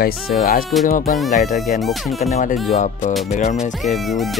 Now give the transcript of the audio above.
Guys आज की video में अपन लाइटर की अनबॉक्सिंग करने वाले, जो आप बैकग्राउंड में इसके व्यू।